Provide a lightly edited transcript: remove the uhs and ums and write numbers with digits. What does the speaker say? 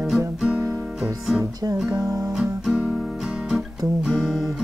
जब उस जगह तुम ही।